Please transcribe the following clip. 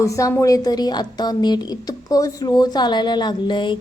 पावसामुळे तरी आता नेट इतकं स्लो चालायला लागलंय.